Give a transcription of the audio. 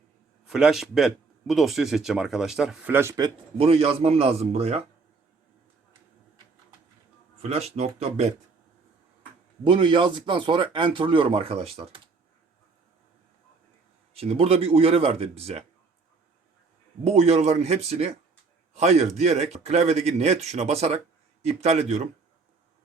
Flash bad. Bu dosyayı seçeceğim arkadaşlar. Flash bad. Bunu yazmam lazım buraya. Flash.bad. Bunu yazdıktan sonra enterlıyorum arkadaşlar. Şimdi burada bir uyarı verdi bize. Bu uyarıların hepsini hayır diyerek klavyedeki N tuşuna basarak iptal ediyorum.